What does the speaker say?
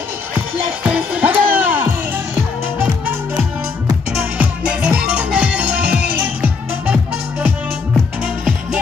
가자!